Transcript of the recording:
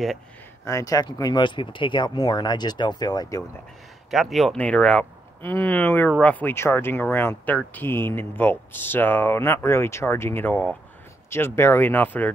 And technically most people take out more, and I just don't feel like doing that. Got the alternator out. We were roughly charging around 13 volts, so not really charging at all. Just barely enough for